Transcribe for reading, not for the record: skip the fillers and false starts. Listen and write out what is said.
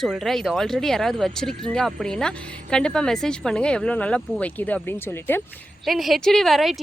சொல்கிறேன். இது ஆல்ரெடி யாராவது வச்சுருக்கீங்க அப்படின்னா கண்டிப்பாக மெசேஜ் பண்ணுங்கள், எவ்வளோ நல்லா பூ வைக்கிது அப்படின்னு சொல்லிட்டு. தென் ஹெச்டி வெரைட்டி.